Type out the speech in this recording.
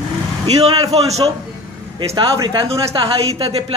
Y don Alfonso estaba fritando unas tajaditas de plátano.